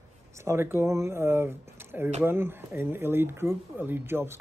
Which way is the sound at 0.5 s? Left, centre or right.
Right.